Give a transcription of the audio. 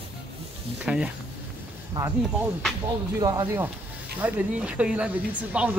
你看一下，马蒂包子吃包子去了，阿静哦，来北京可以来北京吃包子。